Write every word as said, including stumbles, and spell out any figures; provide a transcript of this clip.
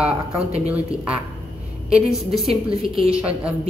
Accountability Act. It is the simplification of